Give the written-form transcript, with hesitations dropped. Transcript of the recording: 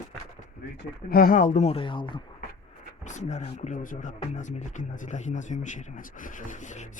Burayı çektin mi? Ha, aldım orayı, aldım. Bismillahirrahmanirrahim. Kul euzu Rabbin naz, melikin naz, ilahin naz ve min şerri.